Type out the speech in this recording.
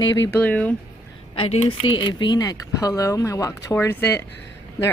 Navy blue. I do see a V-neck polo. I walk towards it. They're